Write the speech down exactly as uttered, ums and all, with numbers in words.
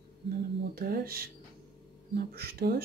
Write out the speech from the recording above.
Намудаш, на пуштош.